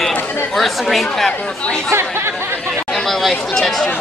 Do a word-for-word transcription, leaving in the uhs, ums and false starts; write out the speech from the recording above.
Or a screen cap or a freeze frame, whatever it is. In my life, the texture.